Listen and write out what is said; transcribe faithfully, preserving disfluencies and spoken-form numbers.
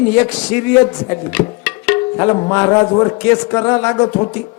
एक सिरियस झाली. त्याला महाराजवर केस करा लागत होती.